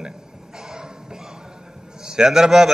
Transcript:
Chandrababu.